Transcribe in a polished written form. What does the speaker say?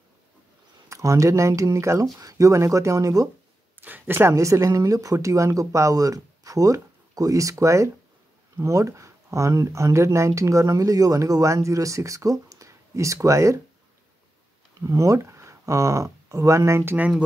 119 निकालौँ। यो भनेको कति आउने भयो? यसलाई हामीले यसरी लेख्ने मिल्यो, 41को पावर 4को स्क्वायर मोड 119 गर्न मिल्यो। यो भनेको 106को स्क्वायर मोड 199।